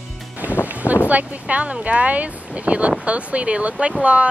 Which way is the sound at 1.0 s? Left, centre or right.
Right.